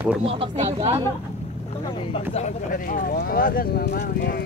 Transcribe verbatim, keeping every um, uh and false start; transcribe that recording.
Porma. Ready, one, two, three.